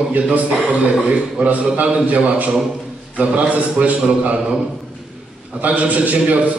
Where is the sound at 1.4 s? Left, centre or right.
Right.